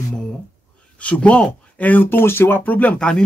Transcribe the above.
Mọ̀ wọ́n, ṣùgbọ́n ẹni tó ń ṣe wá, problem ta ní.